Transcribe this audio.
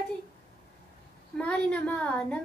Maali nama?